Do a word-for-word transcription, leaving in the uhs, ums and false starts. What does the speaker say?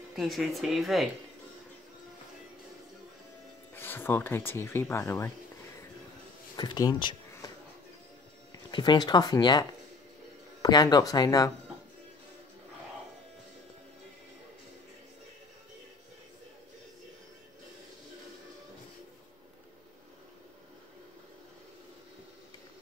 Can you see the T V? It's a four K T V, by the way. fifty inch. Have you finished coughing yet? Put your hand up, say no.